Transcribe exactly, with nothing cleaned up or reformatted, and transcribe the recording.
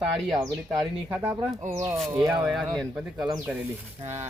તાળી આવે, પેલી તાળી નહીં ખાતા આપણે? ઓહો. એ આવે, આ નાનપણથી કલમ કરેલી છે. હા.